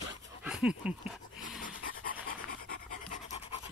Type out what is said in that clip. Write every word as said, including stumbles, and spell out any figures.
(no speech)